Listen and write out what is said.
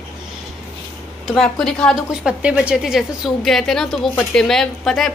तो मैं आपको दिखा दूँ, कुछ पत्ते बचे थे जैसे सूख गए थे ना, तो वो पत्ते मैं पता है।